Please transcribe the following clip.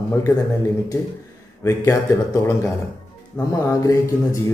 നമ്മൾക്ക് തന്നെ ലിമിറ്റ് വെക്കാത്തിടത്തോളം കാലം നമ്മൾ ആഗ്രഹിക്കുന്ന.